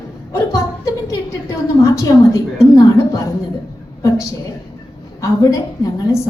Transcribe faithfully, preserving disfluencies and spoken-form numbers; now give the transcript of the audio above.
ഒരു പത്ത് മിനിറ്റ് ഇട്ടിട്ട് ഒന്ന് മാറ്റിയാൽ മതി എന്നാണ് പറഞ്ഞത്. പക്ഷേ അവിടെ ഞങ്ങളെ.